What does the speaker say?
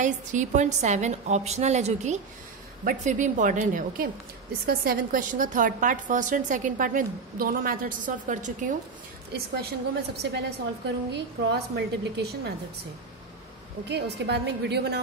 3.7 optional है जो कि, बट फिर भी इम्पॉर्टेंट है। ओके, इसका सेवेंथ क्वेश्चन का third part, first and second part में दोनों मेथड से सॉल्व कर चुकी हूँ। इस क्वेश्चन को मैं सबसे पहले सॉल्व करूँगी cross multiplication method से। ओके, उसके बाद मैं एक वीडियो बनाऊँ।